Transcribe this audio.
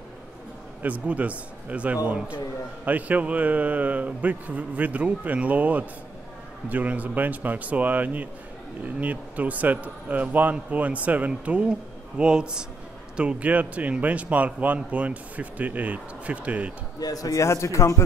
As good as I want. Okay, yeah. I have a big VDroop and load during the benchmark, so I need to set 1.72 volts to get in benchmark 1.58. Yeah, so you had to